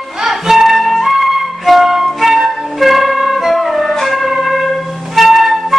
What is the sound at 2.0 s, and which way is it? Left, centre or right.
Flute, centre.